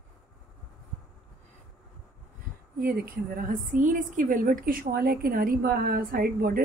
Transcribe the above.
ये देखें ज़रा, हसीन इसकी वेलवेट की शॉल है, किनारी साइड बॉर्डर।